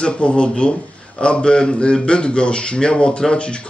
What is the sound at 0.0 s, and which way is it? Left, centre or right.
A man's voice, left.